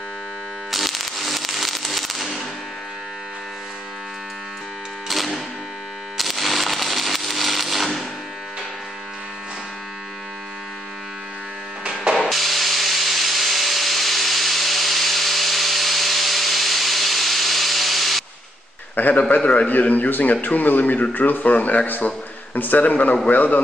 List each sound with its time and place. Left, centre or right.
0.7 s firecracker: centre
5.0 s music: centre
6.1 s a sound: centre
12.3 s tools: centre
18.9 s a sound: left
20.4 s speech: left